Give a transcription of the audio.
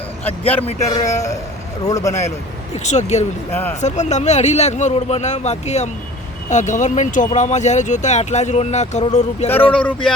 11 metre road બનાવેલો છે. 111 metre. હા. સરપંચ, તમે 2.5 લાખમાં રોડ બનાવ્યો, બાકી આમ ગવર્મેન્ટ ચોપડામાં જ્યારે જોતા આટલા જ રોડના કરોડો રૂપિયા. કરોડો રૂપિયા.